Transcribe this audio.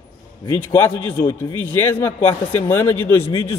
24/18, 24ª semana de 2018.